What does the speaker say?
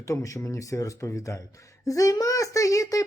Тому, що мені всі розповідають. Зима стає.